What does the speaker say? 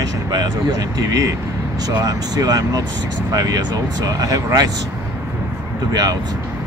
By Azerbaijan TV, so I'm not 65 years old, so I have rights to be out.